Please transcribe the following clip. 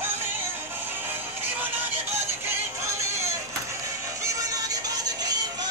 Keep on knocking, but you can't come in. Keep on knocking, but you can't.